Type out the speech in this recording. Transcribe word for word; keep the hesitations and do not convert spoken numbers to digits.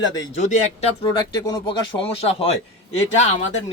দেই, যদি একটা প্রোডাক্টে কোনো প্রকার সমস্যা হয়, এটা আমাদের।